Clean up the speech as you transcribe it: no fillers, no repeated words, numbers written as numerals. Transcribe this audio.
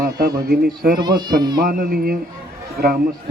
माता भगिनी, सर्व सन्माननीय ग्रामस्थ.